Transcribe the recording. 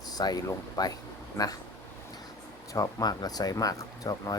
ใส่ลงไปนะ ชอบมากก็ใส่มาก ชอบน้อย